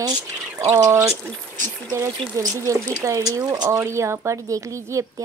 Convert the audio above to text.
और इसी तरह से जल्दी जल्दी कर रही हूँ। और यहाँ पर देख लीजिए।